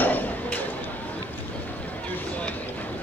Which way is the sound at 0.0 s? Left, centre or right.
Left.